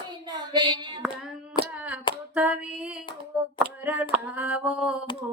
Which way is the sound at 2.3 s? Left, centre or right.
Centre.